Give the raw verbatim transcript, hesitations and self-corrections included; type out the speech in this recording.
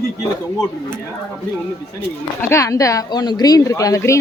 கீழே தொங்க விட்டுருவீங்க. அப்படி ஒன்று டிசைனிங் ஒன்று. அக்கா, அந்த ஒன்று க்ரீன் இருக்குல்ல, அந்த க்ரீன்.